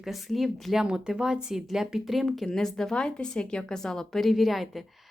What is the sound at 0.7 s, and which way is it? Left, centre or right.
Speech, centre.